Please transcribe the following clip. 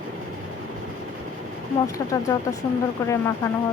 মশলাটা যত সুন্দর করে মাখানো হবে।